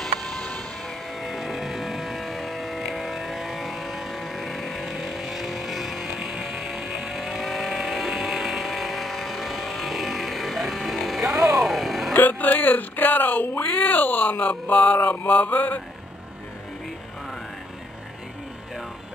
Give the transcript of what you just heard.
Go! Good thing it's got a wheel on the bottom of it. Be fine there. You can jump.